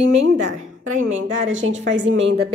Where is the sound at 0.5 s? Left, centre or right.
Right.